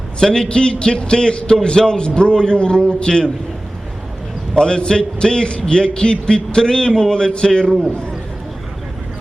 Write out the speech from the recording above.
Це не тільки тих, хто взяв зброю в руки, але це й тих, які підтримували цей рух.